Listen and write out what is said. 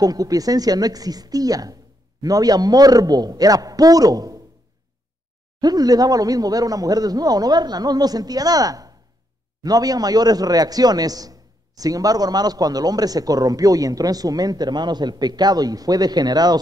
Concupiscencia no existía, no había morbo, era puro. Le daba lo mismo ver a una mujer desnuda o no verla, no sentía nada. No había mayores reacciones. Sin embargo, hermanos, cuando el hombre se corrompió y entró en su mente, hermanos, el pecado y fue degenerado.